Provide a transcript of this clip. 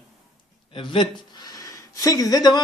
Evet. 8'de devam.